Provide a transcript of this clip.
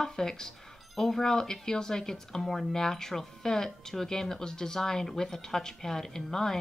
Graphics, overall it feels like it's a more natural fit to a game that was designed with a touchpad in mind.